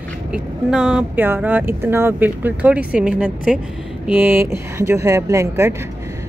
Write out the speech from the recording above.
इतना प्यारा, इतना बिल्कुल थोड़ी सी मेहनत से ये जो है ब्लैंकेट।